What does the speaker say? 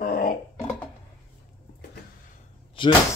Just